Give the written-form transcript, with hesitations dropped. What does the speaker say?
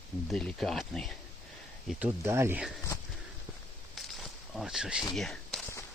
Делікатний. І тут далі. От що ще є.